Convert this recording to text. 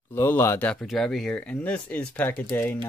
Lola, Dapper Drabby here, and this is Pack a Day.